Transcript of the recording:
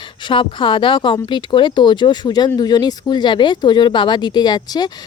সব খাওয়া দাওয়া কমপ্লিট করে তোজো সুজন দুজনই স্কুল যাবে। তোজোর বাবা দিতে যাচ্ছে।